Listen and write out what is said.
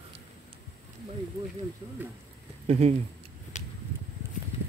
Bai go olsem so na.